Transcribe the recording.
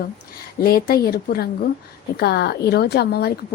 లేత ఎరుపు రంగు. ఇక ఈరోజు అమ్మవారికి.